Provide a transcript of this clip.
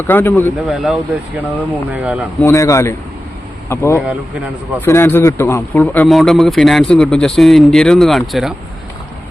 വെക്കാൻ പറ്റും നമുക്ക്. ഇതിന്റെ വില ഉദ്ദേശിക്കണത് 3.25 ആണ്. 3.25. അപ്പോൾ 3.25 ഫിനാൻസ്. ഫിനാൻസ് കിട്ടും. ആ, ഫുൾ എമൗണ്ട് നമുക്ക് ഫിനാൻസും കിട്ടും. ജസ്റ്റ് ഇന്റീരിയർ ഒന്ന് കാണിച്ചു തരാം.